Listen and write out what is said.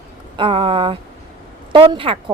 ต้นผักข